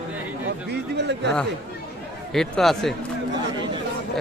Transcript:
হ্যাঁ, হিট তো আছে।